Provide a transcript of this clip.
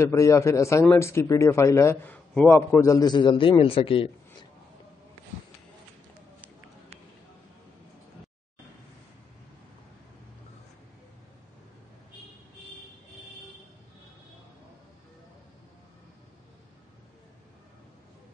Paper या फिर assignments की PDF file है वो आपको जल्दी से जल्दी मिल सके।